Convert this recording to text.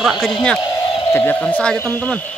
Gajahnya. Kita biarkan saja teman-teman.